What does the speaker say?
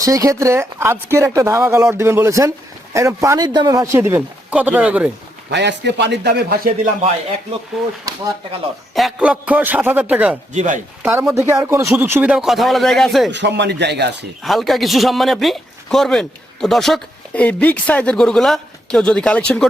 সেই ক্ষেত্রে আজকের একটা ধামাকা লট দিবেন বলেছেন, একদম পানির দামে ভাসিয়ে দিবেন। কত টাকা করে? ভাই আজকে পানির দামে ভাসিয়ে দিলাম ভাই 1,07,000 টাকা লট। 1,07,000 টাকা। জি ভাই। তার মধ্যে কি আর কোনো সুযোগ সুবিধা, কথা বলার জায়গা আছে? সম্মানের জায়গা আছে, হালকা কিছু সম্মান আপনি করবেন। তো দর্শক, এই বিগ সাইজের গরুগুলা কেউ যদি কালেকশন।